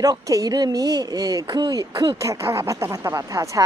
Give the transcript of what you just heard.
이렇게 이름이 맞다. 자.